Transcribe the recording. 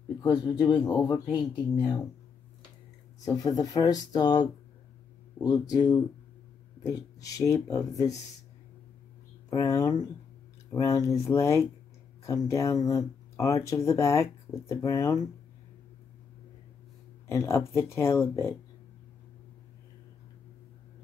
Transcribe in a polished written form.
Because we're doing overpainting now. So for the first dog, we'll do the shape of this brown around his leg, come down the arch of the back with the brown, and up the tail a bit.